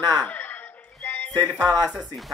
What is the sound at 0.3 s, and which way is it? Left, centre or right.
Music, left.